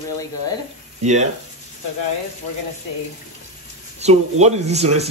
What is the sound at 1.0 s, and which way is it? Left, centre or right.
Speech, right.